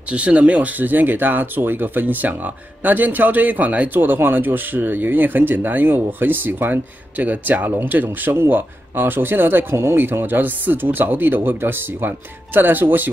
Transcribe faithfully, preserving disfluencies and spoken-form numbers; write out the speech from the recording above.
只是呢没有时间给大家做一个分享啊。那今天挑这一款来做的话呢，就是原因很简单，因为我很喜欢这个甲龙这种生物啊。啊，首先呢，在恐龙里头呢，只要是四足着地的，我会比较喜欢。再来是我喜欢。